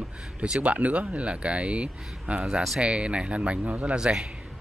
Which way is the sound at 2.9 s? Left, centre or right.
Right.